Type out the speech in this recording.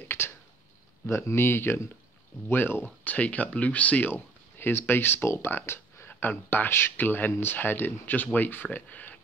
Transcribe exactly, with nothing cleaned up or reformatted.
That Negan will take up Lucille, his baseball bat, and bash Glenn's head in. Just wait for it.